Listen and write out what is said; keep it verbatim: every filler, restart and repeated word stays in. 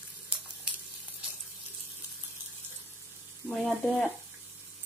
মই ইয়াতে।